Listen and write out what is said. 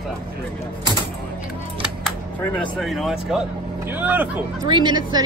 3 minutes 39, Scott. Beautiful. 3 minutes 39.